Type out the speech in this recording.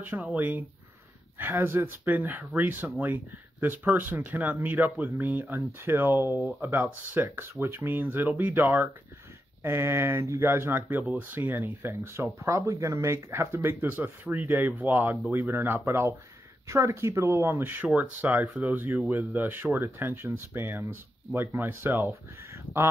Unfortunately, as it's been recently, this person cannot meet up with me until about 6, which means it'll be dark and you guys are not gonna be able to see anything. So probably gonna have to make this a 3-day vlog, believe it or not, but I'll try to keep it a little on the short side for those of you with short attention spans like myself.